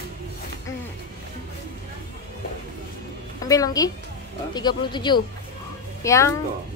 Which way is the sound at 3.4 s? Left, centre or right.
Centre.